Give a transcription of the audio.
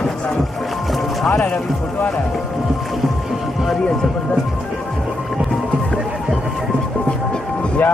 आ रहा है अभी फोटो आ रहा है। अरे जबरदस्त।